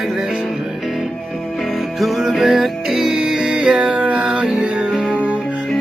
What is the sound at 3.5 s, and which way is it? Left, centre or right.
Music, centre.